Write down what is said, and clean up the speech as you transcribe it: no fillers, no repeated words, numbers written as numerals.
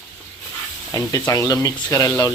आणि ते चांगलं मिक्स करायला लावले.